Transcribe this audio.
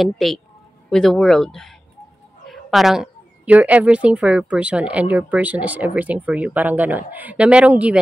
And take with the world. Parang you're everything for your person and your person is everything for you. Parang ganon. Na merong give.